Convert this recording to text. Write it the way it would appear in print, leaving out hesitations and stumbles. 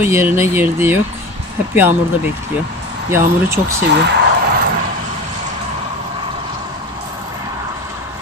Yerine girdiği yok. Hep yağmurda bekliyor. Yağmuru çok seviyor.